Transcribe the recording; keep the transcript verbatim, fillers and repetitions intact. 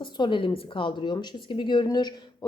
Sol elimizi kaldırıyormuşuz gibi görünür.